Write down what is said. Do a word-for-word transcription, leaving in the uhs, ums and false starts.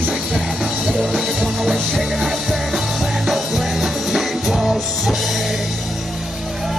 Music man, in the corner, we're shaking our thing. Plan, no plan, let the people sing.